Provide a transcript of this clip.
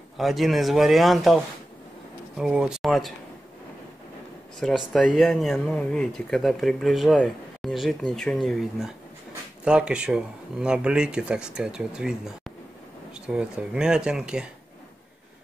Один из вариантов. Вот, снимать с расстояния. Ну, видите, когда приближаю, лежит, ничего не видно. Так еще на блике, так сказать, вот видно, что это вмятинки.